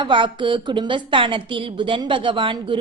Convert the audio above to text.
வாக்கு. குடும்பஸ்தானத்தில் புதன் பகவான் குரு.